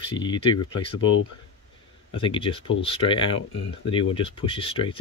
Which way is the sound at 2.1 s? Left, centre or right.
Centre.